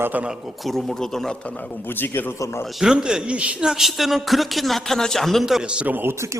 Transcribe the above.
나타나고 구름으로도 나타나고 무지개로도 나타나고. 그런데 이 신약 시대는 그렇게 나타나지 않는다 그랬어요. 그럼 어떻게